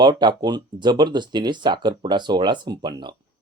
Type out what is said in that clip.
टाकून जबरदस्तीने साखरपुडा सोहळा संपन्न.